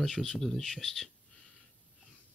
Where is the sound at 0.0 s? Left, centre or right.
Centre.